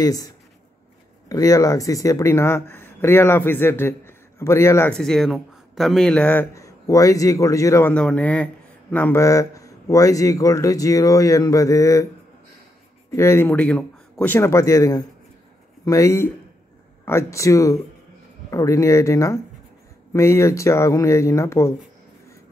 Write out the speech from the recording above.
Real axis எப்படின்னா real of Z, அப்போ real axis எழுதணும். தமிழில் y equal to 0 வந்தவுடனே நம்ம y equal to 0 என்பது எழுதி முடிக்கணும். கொஷினை பார்த்து எழுதுங்க. மெய் அச்சு அப்படின்னு எழுதினா மெய் அச்சு ஆகும்னு எழுதினா போதும்.